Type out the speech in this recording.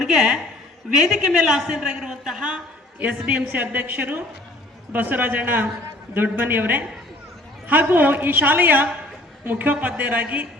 ವೇದಿಕೆ ಮೇಲೆ ಆಸೀನರಾಗಿರುವಂತಹ SDMC ಅಧ್ಯಕ್ಷರು ಬಸವರಾಜಣ್ಣ ದೊಡ್ಡಮನಿಯವರೇ ಹಾಗೂ ಈ ಶಾಲೆಯ ಮುಖ್ಯೋಪಾಧ್ಯಾಯರಾಗಿ.